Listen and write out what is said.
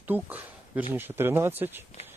Штук, вірніше 13.